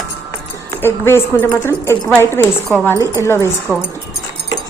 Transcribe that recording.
Egg వేసుకుంటే మాత్రం egg white వేసుకోవాలి, ఎల్లో వేసుకోవద్దు.